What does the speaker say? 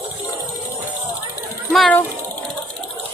মারো।